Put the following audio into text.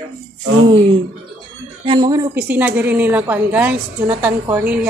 Yan mo na opisina diri nila kuan guys, Jonathan Cornelia.